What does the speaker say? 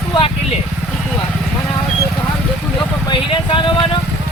તું આકી લે. તું આકી. મને આવડતું હોય તો સારું જતું. તો પણ બહિરે સાનો વાનો.